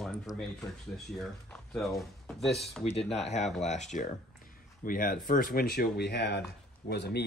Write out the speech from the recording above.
One for Matrix this year. So this we did not have last year. We had, first windshield we had was a